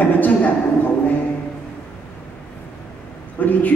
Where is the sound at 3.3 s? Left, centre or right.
Left.